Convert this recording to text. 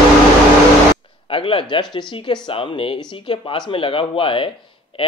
अगला जस्ट इसी के सामने, इसी के पास में लगा हुआ है।